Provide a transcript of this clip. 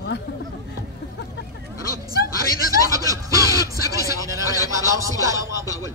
Ano? Arin na sa kabila. Sabi sa Bawal.